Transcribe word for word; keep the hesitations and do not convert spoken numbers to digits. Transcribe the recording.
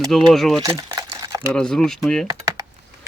Доложувати. Зараз зручно є.